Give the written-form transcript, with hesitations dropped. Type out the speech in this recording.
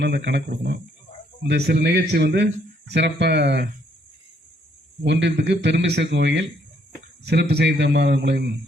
அந்த கணக்கு கொடுக்கணும். இந்த சிறு நிகழ்ச்சி வந்து சிறப்பாக ஒன்றியத்துக்கு பெருமை சேர்க்கும் வகையில் சிறப்பு செய்து தருமாறு உங்களை.